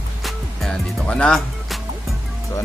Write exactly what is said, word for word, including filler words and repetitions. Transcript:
Ayan, dito ka na. So,